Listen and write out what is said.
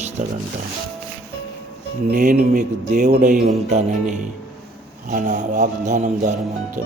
ఇస్తాడంట. నేను మీకు దేవుడై ఉంటానని ఆయన వాగ్దానం ద్వారా మనతో.